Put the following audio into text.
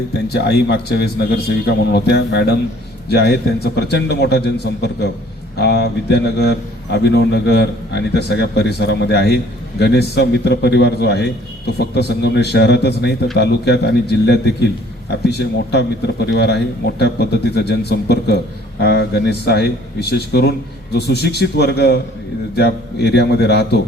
त्यांच्या आई मागच्या वेळेस नगरसेविका म्हणून होत्या. मॅडम जे आहेत त्यांचा प्रचंड मोठा जनसंपर्क हा विद्यानगर, अभिनवनगर आणि त्या सगळ्या परिसरामध्ये आहे. गणेशचा मित्रपरिवार जो आहे तो फक्त संगमनेर शहरातच नाही तर तालुक्यात आणि जिल्ह्यात देखील अतिशय मोठा मित्रपरिवार आहे. मोठ्या पद्धतीचा जनसंपर्क हा गणेशचा आहे. विशेष करून जो सुशिक्षित वर्ग ज्या एरियामध्ये राहतो.